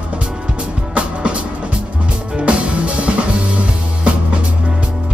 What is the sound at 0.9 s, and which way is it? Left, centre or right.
Music, right.